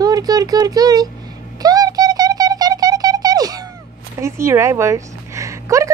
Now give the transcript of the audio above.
Goody, goody, goody, goody. Goody, goody, goody, goody, goody, goody, goody, goody. I see your eyeballs. Goody,